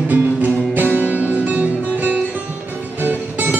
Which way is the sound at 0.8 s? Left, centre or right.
Right.